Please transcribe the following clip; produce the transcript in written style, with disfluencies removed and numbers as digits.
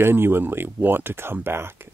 Genuinely want to come back.